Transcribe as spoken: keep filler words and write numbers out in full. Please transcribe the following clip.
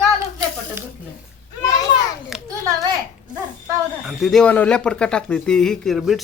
कालच लेपट धुतलं तुला वय धर पाव धर. आणि ते देवानं लॅपट का टाकते ते ही बीट.